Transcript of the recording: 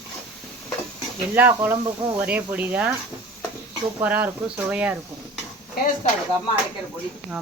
எல்லா குழம்புக்கும் ஒரே பொடி தான். சூப்பராக இருக்கும், சுவையாக இருக்கும். டேஸ்ட்டாக இருக்கும் அம்மா அரைக்கிற பொடி.